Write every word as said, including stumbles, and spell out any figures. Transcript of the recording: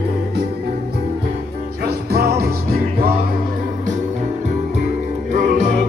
Just promise me, darling, your love.